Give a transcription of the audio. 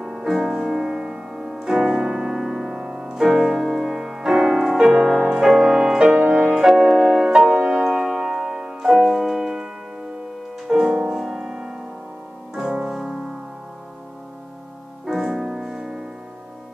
(no speech)